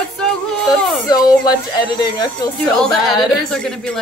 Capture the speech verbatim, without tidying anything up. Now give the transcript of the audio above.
That's so cool. That's so much editing. I feel so Dude, all the bad. Editors are gonna be like,